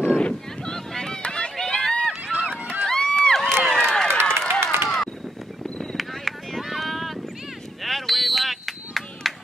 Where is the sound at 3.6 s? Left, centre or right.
Centre.